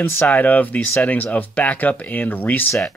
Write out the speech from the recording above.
Inside of the settings of backup and reset.